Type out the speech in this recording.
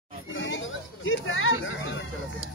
Sì.